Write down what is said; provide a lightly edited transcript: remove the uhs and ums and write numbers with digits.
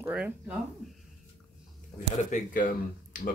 Room. Oh. We had a big.